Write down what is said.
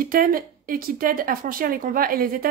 Qui t'aiment et qui t'aident à franchir les combats et les étapes.